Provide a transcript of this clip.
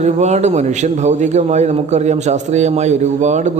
ഒരുപാട് മനുഷ്യൻ ഭൗതികമായി നമുക്കറിയാം, ശാസ്ത്രീയമായി ഒരുപാട്.